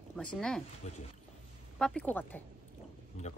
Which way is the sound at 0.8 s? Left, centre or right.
Centre.